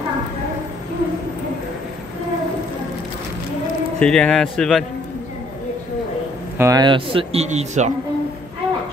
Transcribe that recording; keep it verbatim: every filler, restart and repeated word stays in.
七点三十四分，好，还有四一一次哦。